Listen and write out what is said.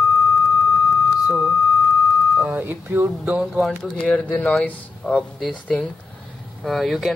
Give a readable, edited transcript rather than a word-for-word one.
So if you don't want to hear the noise of this thing, you can.